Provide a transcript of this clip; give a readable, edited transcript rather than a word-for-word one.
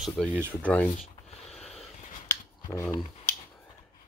That they use for drains.